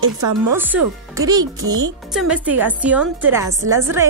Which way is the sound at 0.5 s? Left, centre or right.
Centre.